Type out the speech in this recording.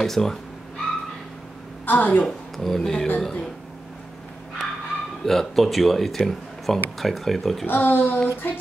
是吗？啊，有。哦，你有了。对。多久啊？一天放开多久？开。